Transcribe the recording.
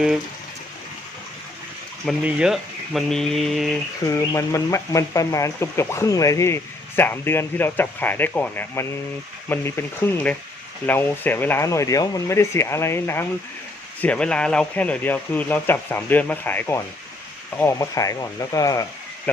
มันมีเยอะมันมีคือมันประมาณเกือบเกือบครึ่งเลยที่3 เดือนที่เราจับขายได้ก่อนเนี่ยมันมีเป็นครึ่งเลย เราเสียเวลาหน่อยเดียว มันไม่ได้เสียอะไรน้ำเสียเวลาเราแค่หน่อยเดียว คือเราจับ3 เดือนมาขายก่อน เอาออกมาขายก่อนแล้วก็